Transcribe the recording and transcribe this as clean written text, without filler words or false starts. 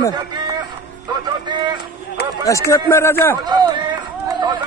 Scrap में राजा।